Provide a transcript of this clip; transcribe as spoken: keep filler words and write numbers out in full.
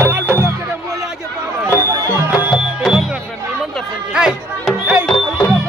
Hey, hey.